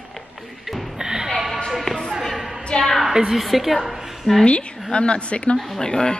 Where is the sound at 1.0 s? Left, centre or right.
Centre.